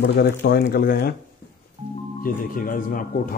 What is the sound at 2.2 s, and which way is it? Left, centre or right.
Speech, left.